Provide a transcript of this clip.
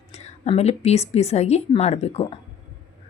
ಆಮೇಲೆ ಪೀಸ್ ಪೀಸಾಗಿ ಮಾಡಬೇಕು.